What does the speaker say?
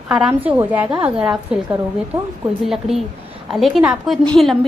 आराम से हो जाएगा अगर आप फिल करोगे तो कोई भी लकड़ी, लेकिन आपको इतनी लंबी।